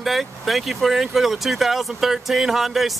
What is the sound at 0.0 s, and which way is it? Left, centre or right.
Speech, centre.